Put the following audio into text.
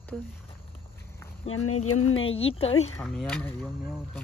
Ya me dio mellito. A mí ya me dio miedo.